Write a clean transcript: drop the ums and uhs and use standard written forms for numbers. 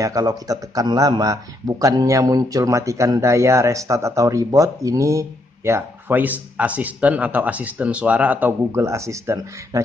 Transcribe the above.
Kalau kita tekan lama, bukannya muncul matikan daya, restart atau reboot, ini ya voice assistant atau asisten suara atau Google Assistant. Nah,